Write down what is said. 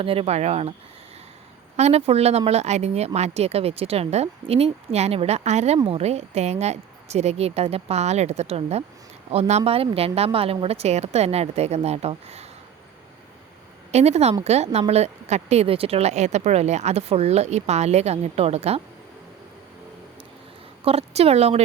പറഞ്ഞൊരു പഴമാണ്. അങ്ങനെ ഫുള്ള് നമ്മൾ അരിഞ്ഞ് മാറ്റിയൊക്കെ വെച്ചിട്ടുണ്ട്. ഇനി ഞാനിവിടെ അരമുറി തേങ്ങ ചിരകിയിട്ട് അതിന്റെ പാലെടുത്തിട്ടുണ്ട്. ഒന്നാം പാലും രണ്ടാം പാലും കൂടെ ചേർത്ത് തന്നെ എടുത്തേക്കുന്നത് കേട്ടോ. എന്നിട്ട് നമുക്ക് നമ്മൾ കട്ട് ചെയ്ത് വെച്ചിട്ടുള്ള ഏത്തപ്പഴമല്ലേ, അത് ഫുള്ള് ഈ പാലിലേക്ക് അങ്ങിട്ട് കൊടുക്കാം. കുറച്ച് വെള്ളവും കൂടി.